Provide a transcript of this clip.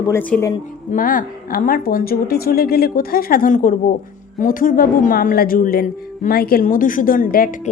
বলেছিলেন, মা, আমার পঞ্চবটী চলে গেলে কোথায় সাধন করব? মথুরবাবু মামলা জুড়লেন। মাইকেল মধুসূদন ড্যাটকে।